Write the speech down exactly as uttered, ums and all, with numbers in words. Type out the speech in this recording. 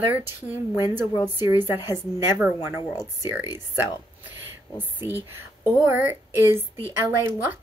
Team wins a World Series that has never won a World Series. So we'll see. Or is the L A luck